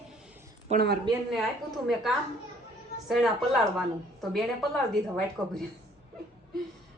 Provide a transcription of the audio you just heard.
પણ અમારી બેનને આપ્યું હતું મેં કામ શેણા પલાળવાનું, તો બેને પલાળી દીધા વાટકો ભરી.